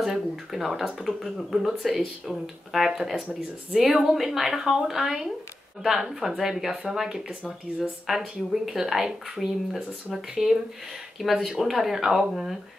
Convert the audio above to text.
Sehr gut, genau. Das Produkt benutze ich und reibe dann erstmal dieses Serum in meine Haut ein. Und dann von selbiger Firma gibt es noch dieses Anti-Wrinkle Eye Cream. Das ist so eine Creme, die man sich unter den Augen